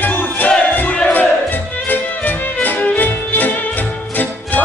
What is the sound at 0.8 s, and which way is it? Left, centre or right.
Battle cry, left.